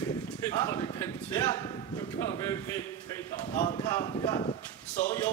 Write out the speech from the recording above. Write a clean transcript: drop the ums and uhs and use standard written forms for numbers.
推倒的感觉。怎样？就刚好被推倒。好，你看啊，你看，手有。